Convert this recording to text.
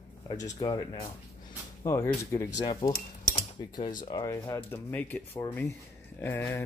I just got it now. Oh, here's a good example, because I had them make it for me, and